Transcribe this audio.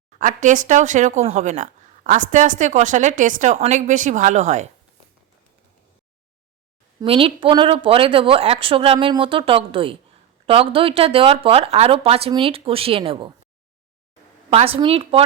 আর টেস্টটাও সেরকম হবে না। আস্তে আস্তে কষালে টেস্টটা অনেক বেশি ভালো হয়। মিনিট 15 পরে দেবো 100 গ্রামের মতো টক দই। টক দইটা দেওয়ার পর আরও 5 মিনিট কষিয়ে নেব। 5 মিনিট পর।